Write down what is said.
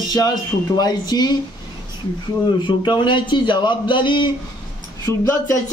सुटवण्याची जबाबदारी सुद्धा त्याची.